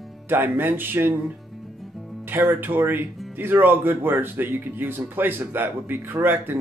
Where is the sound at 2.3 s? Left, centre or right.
Right.